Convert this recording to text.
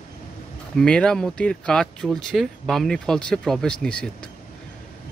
মেরামতির কাজ চলছে, বামনি ফলসে প্রবেশ নিষেধ।